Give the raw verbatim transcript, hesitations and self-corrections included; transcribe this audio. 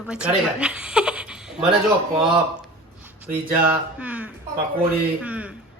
પછી ખરેખર મને જો પફ, પીઝા, હમ પકોડી. હમ.